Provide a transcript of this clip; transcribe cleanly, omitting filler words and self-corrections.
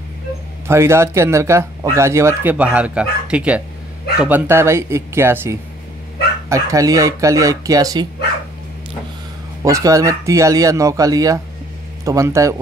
फरीदाबाद के अंदर का और गाजियाबाद के बाहर का, ठीक है। तो बनता है भाई 81, अट्ठा लिया, इक्का लिया 81। उसके बाद में तिया लिया, 9 का लिया तो बनता है।